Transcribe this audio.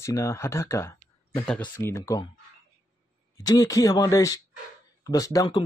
Hasina ha Dhaka mynta ka sngi nyngkong. Ki jingïakhih ha Bangladesh kiba sdang kum